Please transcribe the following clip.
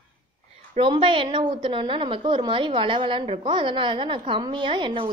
ரொம்ப எண்ணெய் ஊற்றினோன்னா நமக்கு ஒரு மாதிரி வளவளன்னு இருக்கும். அதனால தான் நான் கம்மியாக எண்ணெய்.